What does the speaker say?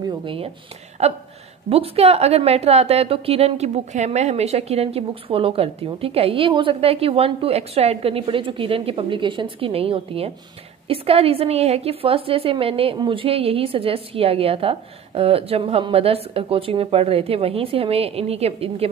भी हो गई हैं। अब बुक्स का अगर मैटर आता है तो किरण की बुक है, मैं हमेशा किरण की बुक्स फॉलो करती हूँ, ठीक है। ये हो सकता है कि 1-2 एक्स्ट्रा ऐड करनी पड़े जो किरण की पब्लिकेशंस की नहीं होती हैं। इसका रीज़न ये है कि फर्स्ट जैसे मुझे यही सजेस्ट किया गया था जब हम मदर्स कोचिंग में पढ़ रहे थे, वहीं से हमें इनके।